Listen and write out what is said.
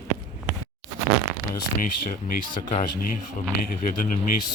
To jest miejsce kaźni, w jedynym miejscu.